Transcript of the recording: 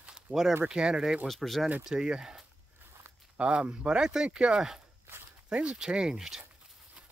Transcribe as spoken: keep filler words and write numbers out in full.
Whatever candidate was presented to you. Um, but I think uh, things have changed.